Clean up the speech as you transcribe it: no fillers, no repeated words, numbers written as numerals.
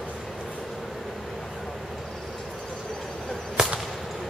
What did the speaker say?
(no speech)